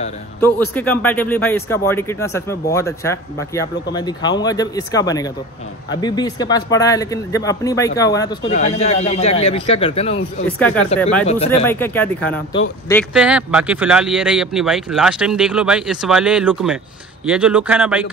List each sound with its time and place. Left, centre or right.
0.4 s a man's voice: centre
10.6 s speech: centre
11.2 s a man's voice: centre
11.6 s a man's voice: centre